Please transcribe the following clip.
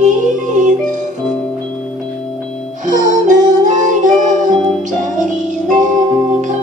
어느 날 갑자기 내가.